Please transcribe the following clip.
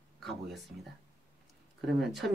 가보겠습니다. 그러면 처음에.